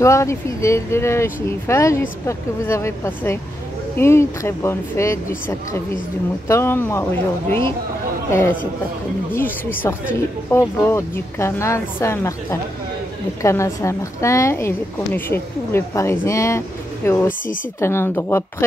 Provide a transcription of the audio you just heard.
Bonsoir les fidèles de la Chérifa, j'espère que vous avez passé une très bonne fête du sacrifice du mouton. Moi aujourd'hui, cet après-midi, je suis sortie au bord du canal Saint-Martin. Le canal Saint-Martin, il est connu chez tous les Parisiens et aussi c'est un endroit